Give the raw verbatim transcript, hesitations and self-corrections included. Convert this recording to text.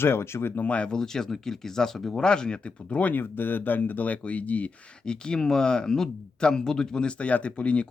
Очевидно, має величезну кількість засобів ураження, типу дронів де- далекої дії, яким е, ну, там будуть вони стояти по лінії.